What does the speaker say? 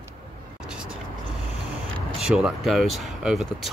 Just make sure that goes over the top.